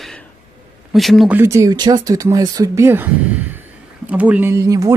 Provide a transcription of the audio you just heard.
Очень много людей участвует в моей судьбе, вольно или невольно.